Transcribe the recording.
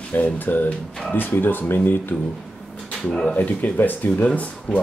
And this video is mainly to educate vet students who